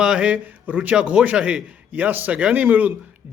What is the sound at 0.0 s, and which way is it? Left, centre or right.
Speech, centre.